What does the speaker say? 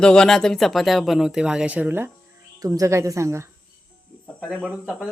दोघांना आता मी चपात्या बनवते वाघ्या शरूला. तुमचं काय ते सांगा. चपात्या बनवून चपात्या.